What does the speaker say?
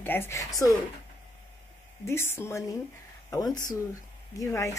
Guys, so this morning I want to give her a